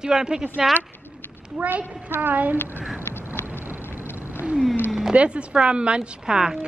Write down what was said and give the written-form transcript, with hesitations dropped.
Do you want to pick a snack? Break time. This is from MunchPak.